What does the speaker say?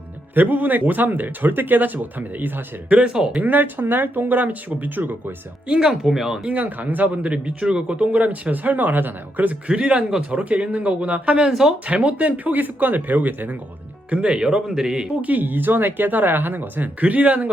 대부분의 고3들 절대 깨닫지 못합니다, 이 사실을. 그래서 백날 천날 동그라미 치고 밑줄 긋고 있어요. 인강 보면 인강 강사분들이 밑줄 긋고 동그라미 치면서 설명을 하잖아요. 그래서 글이라는 건 저렇게 읽는 거구나 하면서 잘못된 표기 습관을 배우게 되는 거거든요. 근데 여러분들이 표기 이전에 깨달아야 하는 것은 글이라는